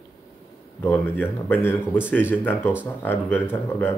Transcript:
Dogal na jeex na, bañ na leen ko ba siège ñu daan toog sax AW lañ sax def Abdoulaye.